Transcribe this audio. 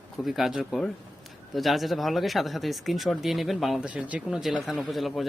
খুবই কার্যকর। তো যার যেটা ভালো লাগে সাথে সাথে স্ক্রিনশট দিয়ে নেবেন। বাংলাদেশের যে কোনো জেলা, থানা, উপজেলা পর্যায়ে।